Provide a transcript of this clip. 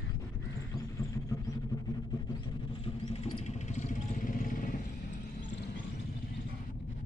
(no speech)